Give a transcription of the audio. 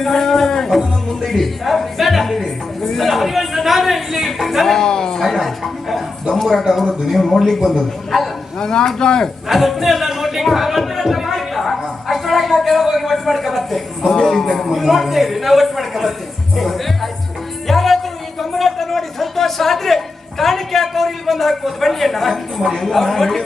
ಅದನ್ನ ಮುಂದೆ ಇಡಿ. ಬೇಡ. ಮುಂದೆ ಇಡಿ. ಅಲ್ಲ, ಹರಿವಣ್ಣ, ನಾನೇ ಇಲ್ಲಿ ನಾನೇ. ಅಲ್ಲ, ದೊಂಬರಾಟ ಅವರದ್ದು, ನೀವು ನೋಡ್ಲಿಕ್ಕೆ ಬಂದದ್ದು. ಅಲ್ಲ. ನಾನೊಬ್ಬನೇ ಅಲ್ಲ ನೋಡ್ಲಿಕ್ಕೆ ಸಾವಿರಾರು ಜನ ಬಂದಿದ್ದೀರಿ. ಅಷ್ಟರೊಳಗೆ ನಾ ಕೆಳಗೆ ಹೋಗಿ ಒಟ್ಟು ಮಾಡ್ಕೊ ಬರ್ತೇನೆ. ಹೌದು. ನೀವು ನೋಡ್ತೇವೆ, ನಾವು ಒಟ್ಟು ಮಾಡ್ಕೊ ಬರ್ತೇವೆ. ಆಯ್ತು. ಯಾರಾದ್ರೂ ಈ ದೊಂಬರಾಟ ನೋಡಿ ಸಂತೋಷ ಆದ್ರೆ ಕಾಣಿಕೆ ಹಾಕೋರು ಇಲ್ಲಿ ಬಂದು ಹಾಕ್ಬೋದು. ಬನ್ನಿ ಅಣ್ಣ, ಹಾಕಿ. ಅವ್ರು ನೋಡ್ಲಿಕ್ಕೆ.